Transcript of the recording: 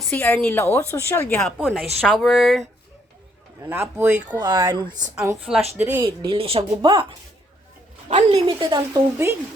CR nila oh, social gihapon, na shower. Napoy kuan, ang flush diri dili siya guba. Unlimited ang tubig.